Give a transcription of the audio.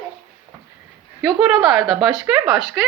Yok oralarda. Başka başka.